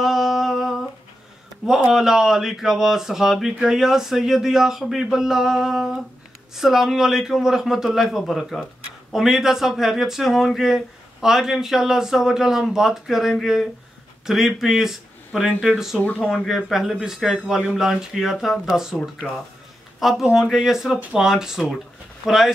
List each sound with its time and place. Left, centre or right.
0.0 s humming: centre
1.7 s speech: centre
16.0 s speech: left
16.3 s speech: centre